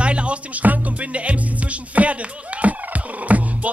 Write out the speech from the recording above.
Seile aus dem Schrank und bin der MC zwischen Pferde.